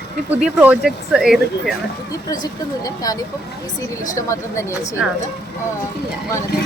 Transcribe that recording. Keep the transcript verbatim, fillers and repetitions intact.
ഈ പുതിയ പ്രോജക്ട്സ് ഏതൊക്കെയാണ്? പുതിയ പ്രൊജക്റ്റ് ഒന്നുമില്ല. ഞാനിപ്പം ഈ സീരിയൽ ഇഷ്ടം മാത്രം തന്നെയാണ് ചെയ്യുന്നത്. ആ, വാനത്തിൽ.